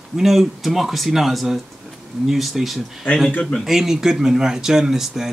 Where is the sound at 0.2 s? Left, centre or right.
Centre.